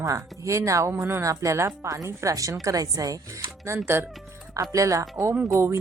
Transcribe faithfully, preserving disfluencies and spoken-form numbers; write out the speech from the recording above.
हे नाव म्हणून आपल्याला पाणी प्राशन करायचं आहे. नंतर आपल्याला ओम गोविंद.